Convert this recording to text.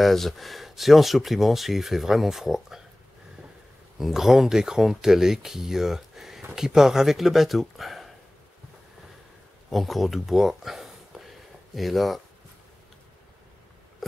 C'est un supplément s'il fait vraiment froid. Un grand écran télé qui part avec le bateau. Encore du bois. Et là,